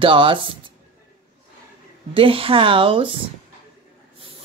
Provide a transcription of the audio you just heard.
Dust the house.